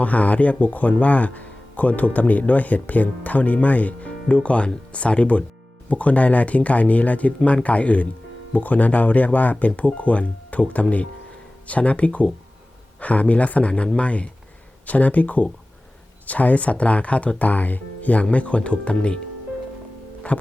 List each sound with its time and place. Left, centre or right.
0.0 s speech: left
20.2 s music: left